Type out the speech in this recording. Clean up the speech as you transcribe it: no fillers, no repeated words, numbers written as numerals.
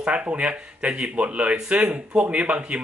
Fat พวกนี้จะหยิบหมดเลย ซึ่งพวกนี้บางที